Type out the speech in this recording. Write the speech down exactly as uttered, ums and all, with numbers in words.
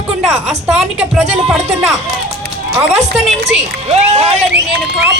కాకుండా ఆ స్థానిక ప్రజలు పడుతున్న అవస్థ నుంచి వాళ్ళని నేను కాపాడు.